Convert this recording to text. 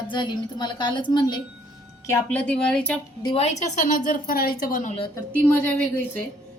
झाली. मी तुम्हाला कालच म्हणले की आपलं दिवाळीच्या सणात जर फराळीचं बनवलं तर ती मजा वेगळीच आहे.